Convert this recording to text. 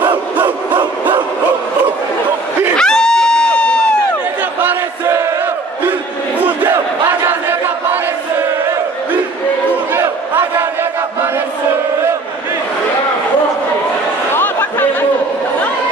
Águia Negra apareceu! Fudeu! Águia Negra apareceu! Fudeu! Águia Negra apareceu! Ó, pra cá.